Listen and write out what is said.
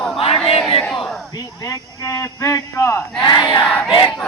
ಬೇಕೇ ಬೇಕು.